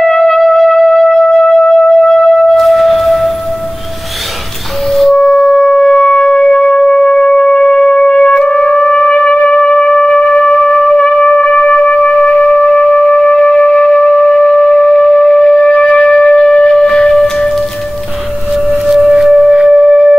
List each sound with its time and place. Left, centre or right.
0.0 s music: centre
4.8 s music: centre
5.7 s music: left
10.0 s music: left
17.1 s music: centre
18.5 s music: centre
19.6 s music: right